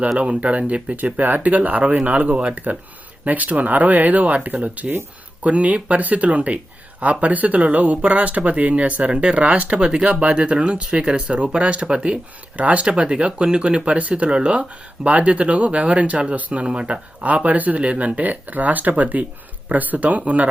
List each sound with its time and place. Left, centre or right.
0.2 s speech: right
0.9 s speech: right
16.5 s speech: right